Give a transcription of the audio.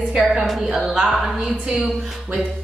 Hair company a lot on YouTube with